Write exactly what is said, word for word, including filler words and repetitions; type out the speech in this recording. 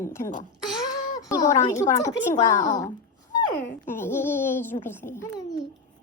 된 거. 이거랑 이거랑 이게 겹쳐, 겹친 거야. 그니까. 어. 헐. 네, 얘, 얘, 얘 좀 그랬어요. 아니 아니.